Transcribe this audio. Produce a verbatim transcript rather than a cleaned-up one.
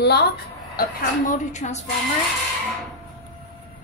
Lock a pump motor transformer.